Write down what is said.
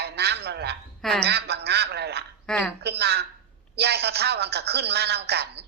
น้ำนั่นล่ะ ค่ะ บางงาบบางงาบเลยล่ะ ค่ะ ขึ้นมา ยายเฒ่าๆ มันก็ขึ้นมานำกัน